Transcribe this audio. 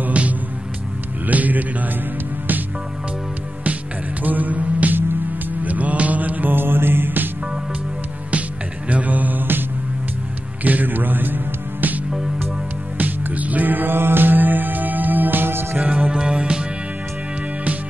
Late at night and put them on at morning and never get it right. 'Cause Leroy was a cowboy.